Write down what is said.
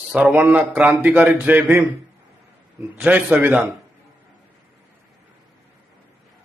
सर्वांना क्रांतिकारी जय भीम, जय संविधान.